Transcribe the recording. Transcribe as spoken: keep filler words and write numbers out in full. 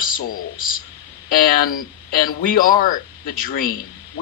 Souls, and and we are the dream.